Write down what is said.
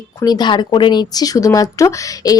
এক্ষুনি ধার করে নিচ্ছি শুধুমাত্র এই।